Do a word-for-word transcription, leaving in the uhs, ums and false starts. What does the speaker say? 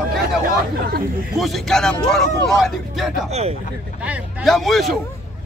Wakenya wote kushikana mkono kung'oa dikteta. Ya mwisho.